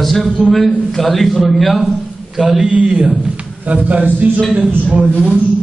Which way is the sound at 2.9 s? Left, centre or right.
Right.